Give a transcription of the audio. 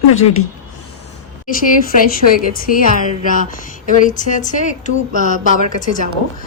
Ready, এসে fresh হয়ে গেছি। আর এবার ইচ্ছে আছে একটু বাবার কাছে যাব।